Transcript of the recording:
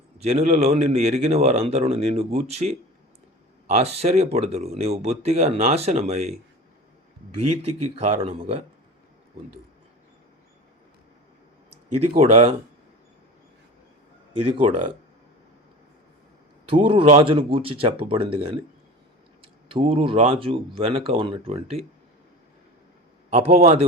జనులలో నిన్ను ఎరిగిన వారందరూ నిన్ను గూర్చి ఆశ్చర్యపడుదురు. నీవు బొత్తిగా నాశనమై భీతికి కారణముగా ఉందు. ఇది కూడా తూరు రాజును గూర్చి చెప్పబడింది. కానీ తూరు రాజు వెనక ఉన్నటువంటి అపవాది.